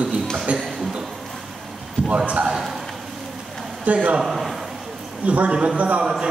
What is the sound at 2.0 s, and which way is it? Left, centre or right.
Speech, right.